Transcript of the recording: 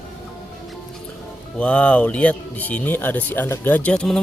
Wow, lihat di sini ada si anak gajah teman-teman.